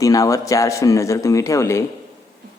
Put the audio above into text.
तीनावर चार शून्य जर तुम्ही ठेवले.